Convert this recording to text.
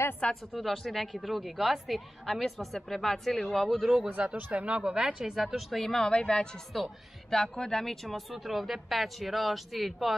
Sad su tu došli neki drugi gosti, a mi smo se prebacili u ovu drugu zato što je mnogo veća i zato što ima ovaj veći sto. Tako da mi ćemo sutra ovde peći roštilj,